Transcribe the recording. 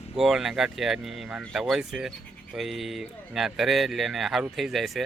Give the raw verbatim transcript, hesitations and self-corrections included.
ગોળ ને ગાંઠિયાની માનતા હોય છે, તો એ ત્યાં ધરે એટલે એને સારું થઈ જાય છે.